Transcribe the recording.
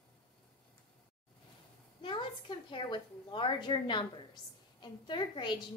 Now let's compare with larger numbers. In third grade, you